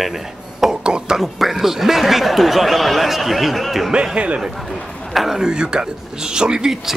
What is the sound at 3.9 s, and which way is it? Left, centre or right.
Speech, right.